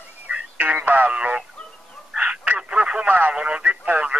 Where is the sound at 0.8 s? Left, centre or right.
Right.